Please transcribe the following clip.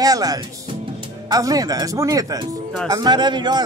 Elas, as lindas, as bonitas, as maravilhosas.